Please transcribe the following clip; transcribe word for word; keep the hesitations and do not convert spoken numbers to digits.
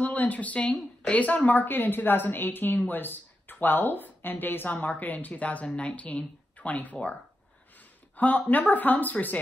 A little interesting. Days on market in two thousand eighteen was twelve, and days on market in two thousand nineteen, twenty-four. Home, number of homes for sale.